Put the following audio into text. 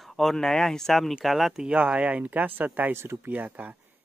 और नया हिसाब निकाला तो यह आया इनका 27 रुपया का।